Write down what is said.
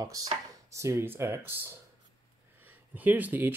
Series X. And here's the